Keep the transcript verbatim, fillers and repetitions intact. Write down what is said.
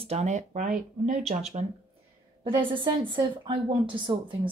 Done it, right? No judgment. But there's a sense of, I want to sort things